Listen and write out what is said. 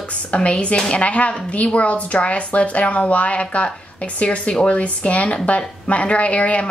Looks amazing, and I have the world's driest lips. I don't know why. I've got like seriously oily skin, but my under eye area and